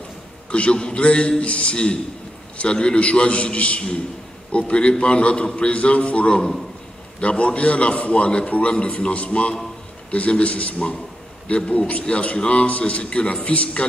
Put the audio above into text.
Que je voudrais ici saluer le choix judicieux opéré par notre présent forum d'aborder à la fois les problèmes de financement des investissements, des bourses et assurances ainsi que la fiscalité.